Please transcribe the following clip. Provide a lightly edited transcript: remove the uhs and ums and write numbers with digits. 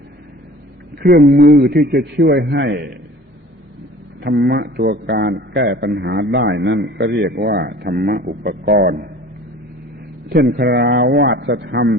เครื่องมือที่จะช่วยให้ ธรรมะตัวการแก้ปัญหาได้นั่นก็เรียกว่าธรรมะอุปกรณ์ เช่นฆราวาสธรรม